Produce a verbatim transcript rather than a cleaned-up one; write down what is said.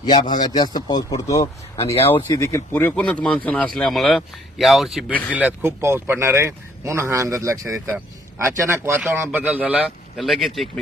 या भागात जास्त पाऊस पडतो आणि यावर्षी देखील पूर्वेकडूनच मान्सून असल्यामुळं यावर्षी बीड जिल्ह्यात खूप पाऊस पडणार आहे, म्हणून हा अंदाज लक्षात येतात. अचानक वातावरणात बदल झाला तर लगेच एक.